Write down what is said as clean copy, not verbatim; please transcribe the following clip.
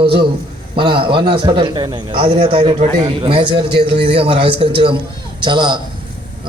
రోజు మన one hospital అధినేత అయినటువంటి మహేష్ గారి చేతుల మీదుగా మరి ఆవిష్కరించడం చాలా.